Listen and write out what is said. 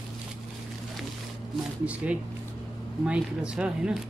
Mic निस्क्यो है, mic रहेछ होइन।